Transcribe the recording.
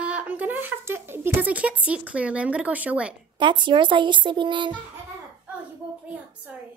I'm gonna have to, because I can't see it clearly, I'm gonna go show it. That's yours that you're sleeping in? Oh, you woke me up, sorry.